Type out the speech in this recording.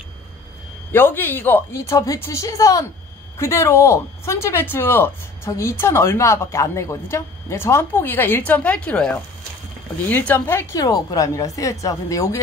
여기 이거 저 배추 신선 그대로 손주 배추 저기 2,000 얼마밖에 안 내거든요. 저 한 포기가 1.8kg예요. 여기 1.8kg이라 쓰였죠. 근데 여기.